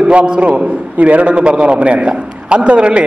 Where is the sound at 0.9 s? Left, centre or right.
Right.